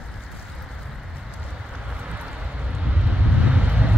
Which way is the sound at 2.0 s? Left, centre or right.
Right.